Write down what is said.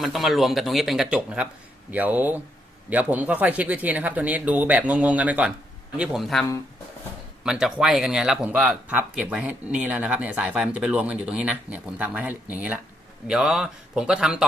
มันต้องมารวมกันตรงนี้เป็นกระจกนะครับ เดี๋ยวผมค่อยๆคิดวิธีนะครับ ตัวนี้ดูแบบงงๆกันไปก่อน ที่ผมทำ มันจะไขว้กันไง แล้วผมก็พับเก็บไว้ให้นี่แล้วนะครับเนี่ยสายไฟมันจะไปรวมกันอยู่ตรงนี้นะเนี่ยผมทำไว้ให้อย่างนี้ละเดี๋ยวผมก็ทำต่อ